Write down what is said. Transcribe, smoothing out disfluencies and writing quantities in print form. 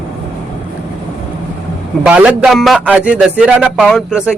ભાલક ગામમાં આજે દશેરાના પાવન પ્રસંગે.